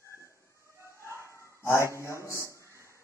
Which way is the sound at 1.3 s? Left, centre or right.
Left.